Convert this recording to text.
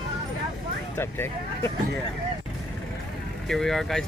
What's up, Jake? Yeah. Here we are, guys.